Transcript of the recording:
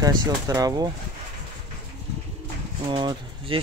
Косил траву. Вот. Здесь.